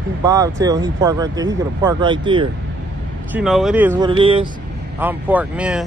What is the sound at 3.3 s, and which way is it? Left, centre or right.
Speech, centre.